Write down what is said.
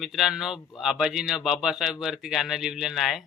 मित्रांनो, आबाजीनं बाबासाहेब वरती गाणं लिहिलेलं आहे.